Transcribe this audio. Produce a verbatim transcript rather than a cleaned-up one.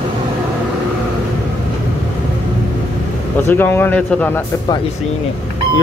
我是刚刚来车站的一百一十一年。